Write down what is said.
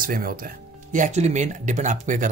वे में होता है। ये actually main depend आप पे।